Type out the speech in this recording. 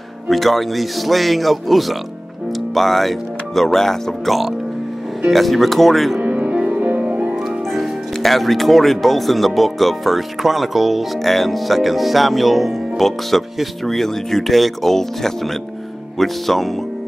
Regarding the slaying of Uzzah by the wrath of God, as recorded both in the book of First Chronicles and Second Samuel, books of history in the Judaic Old Testament, which some